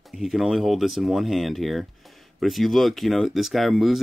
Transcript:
He can only hold this in one hand here. But if you look, you know, this guy moves